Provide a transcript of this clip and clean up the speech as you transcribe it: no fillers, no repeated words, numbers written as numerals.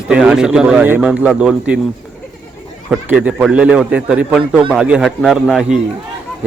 ते आणि इथे बघा, हेमंतला दोन तीन फटके ते पडलेले होते, तरी पण तो मागे हटणार नाही.